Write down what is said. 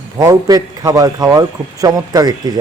ভরপেট খাবার খাওয়ার খুব চমৎকার একটি জায়গা।